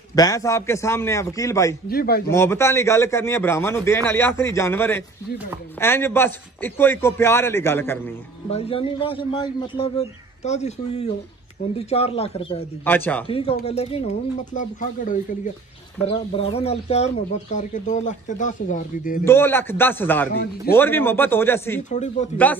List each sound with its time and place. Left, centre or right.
0.1 s a man's voice: centre
1.9 s speech: left
2.3 s a man's voice: centre
8.5 s a man's voice: left
12.8 s a man's voice: centre
13.3 s a man's voice: left
19.2 s a man's voice: centre
21.9 s a man's voice: left